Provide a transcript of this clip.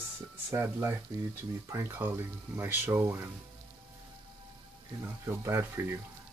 Sad life for you to be prank calling my show, and I feel bad for you.